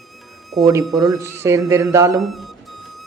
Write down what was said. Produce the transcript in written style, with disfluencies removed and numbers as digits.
கோடி பொருள் சேர்ந்திருந்தாலும்.